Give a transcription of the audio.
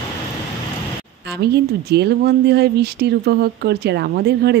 আমি কিন্তু জেলবন্দি হয়ে বৃষ্টির উপভোগ করছি। আর আমাদের ঘরে।